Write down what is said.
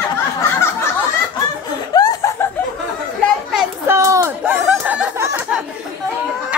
เล่นเป็นโสด